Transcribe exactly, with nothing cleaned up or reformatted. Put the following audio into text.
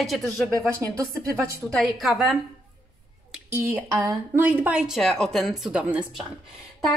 Pamiętajcie też, żeby właśnie dosypywać tutaj kawę i, no i dbajcie o ten cudowny sprzęt. Tak.